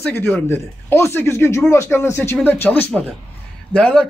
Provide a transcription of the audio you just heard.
Gidiyorum dedi. 18 gün Cumhurbaşkanlığı seçiminde çalışmadı. Değerli